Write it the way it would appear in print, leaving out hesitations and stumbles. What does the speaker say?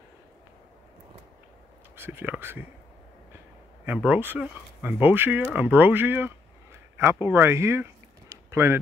See if y'all can see. Ambrosia, apple right here. Planted.